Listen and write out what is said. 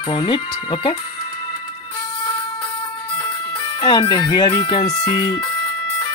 On it. Okay, and here you can see.